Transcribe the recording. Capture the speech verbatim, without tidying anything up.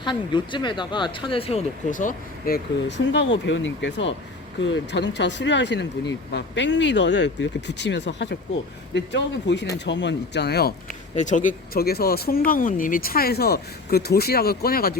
한 요쯤에다가 차를 세워놓고서 네, 그 송강호 배우님께서 그 자동차 수리하시는 분이 막 백미러를 이렇게 붙이면서 하셨고, 근데 저기 보이시는 점원 있잖아요. 네, 저기 저기서 송강호님이 차에서 그 도시락을 꺼내가지고.